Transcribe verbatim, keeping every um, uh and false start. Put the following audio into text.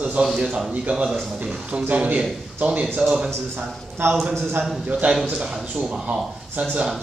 这时候你就找一跟二的什么点？中点。中点，中点是二分之三。那二分之三你就带入这个函数嘛，哈，三次函。